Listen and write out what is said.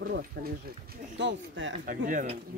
Просто лежит. Толстая. А где она?